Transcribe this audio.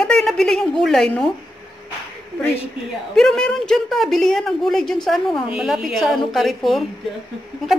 Tayo nabili yung gulay, no? Pero meron dyan ta, bilihan ng gulay dyan sa ano ha, malapit sa ano, Carrefour. Yung